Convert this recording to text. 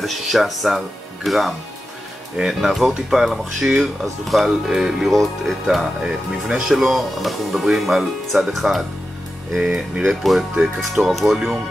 116 גרם. נעבור טיפה על המכשיר, אז נוכל לראות את המבנה שלו. אנחנו מדברים על צד אחד, נראה פה את כפתור הווליום.